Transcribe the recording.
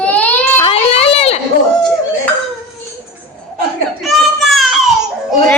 ಇಲ್ಲ ಇಲ್ಲ ಇಲ್ಲ.